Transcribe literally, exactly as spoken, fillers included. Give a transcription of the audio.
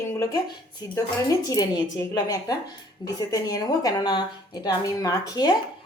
ডিমগুলোকে সিদ্ধ করে নিয়ে চিড়ে নিয়েছি। এগুলো আমি একটা ডিশেতে নিয়ে নেবো, কেননা এটা আমি মাখিয়ে।